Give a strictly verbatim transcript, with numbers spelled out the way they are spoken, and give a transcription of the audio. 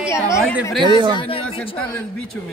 Cabal de frente se ha venido a sentar el bicho.